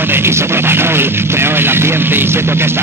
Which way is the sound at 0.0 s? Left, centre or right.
Right.